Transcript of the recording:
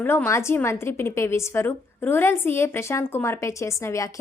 మాజీ మంత్రి Pinipe Viswarup rural CI Prashanth కుమార్పై చేసిన వ్యాఖ్యలు.